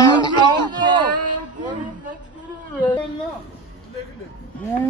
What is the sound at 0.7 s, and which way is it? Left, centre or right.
Speech, centre.